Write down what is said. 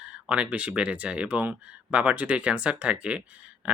অনেক বেশি বেড়ে যায় এবং বাবার যদি এই ক্যান্সার থাকে।